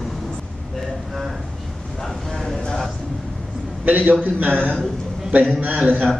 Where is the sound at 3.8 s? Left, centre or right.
Right.